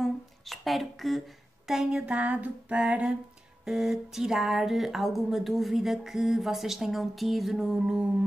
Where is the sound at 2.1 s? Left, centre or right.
Right.